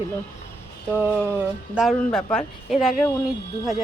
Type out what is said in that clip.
তো দারুণ ব্যাপার। এর আগে উনি 2000।